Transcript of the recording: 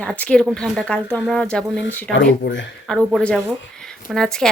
আজকে এরকম ঠান্ডা, কাল তো আমরা যাবো মেন সিটংয়ে, আরো উপরে যাব। মানে আজকে।